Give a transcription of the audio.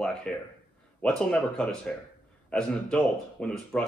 Black hair. Wetzel never cut his hair. As an adult, when it was brushed